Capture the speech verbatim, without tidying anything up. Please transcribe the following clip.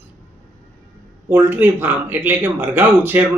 Poultry farm એટલે કે મરઘા ઉછેર.